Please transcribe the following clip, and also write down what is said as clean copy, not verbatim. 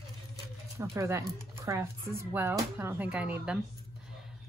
I'll throw that in crafts as well. I don't think I need them.